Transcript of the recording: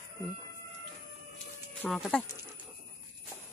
നോക്കട്ടെ.